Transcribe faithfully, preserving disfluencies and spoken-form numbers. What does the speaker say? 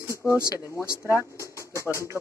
Se demuestra que, por ejemplo,